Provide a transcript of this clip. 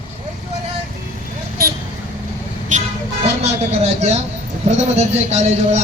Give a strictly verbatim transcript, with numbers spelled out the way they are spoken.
ಕರ್ನಾಟಕ ರಾಜ್ಯ ಪ್ರಥಮ ದರ್ಜೆ ಕಾಲೇಜುಗಳ.